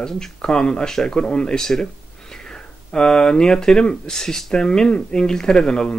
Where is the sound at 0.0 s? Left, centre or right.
Centre.